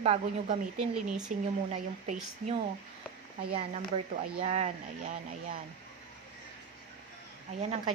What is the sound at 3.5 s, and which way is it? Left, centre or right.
A woman's voice, right.